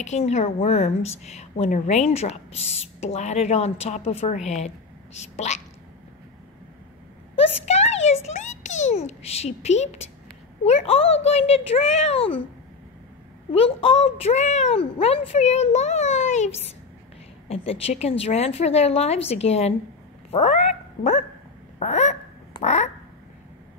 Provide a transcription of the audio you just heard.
Checking her worms when a raindrop splatted on top of her head. Splat! The sky is leaking, she peeped. We're all going to drown. We'll all drown. Run for your lives. And the chickens ran for their lives again.